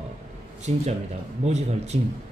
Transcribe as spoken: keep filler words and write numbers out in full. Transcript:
징자입니다. 모집할 징.